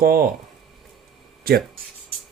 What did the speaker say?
ก็ 7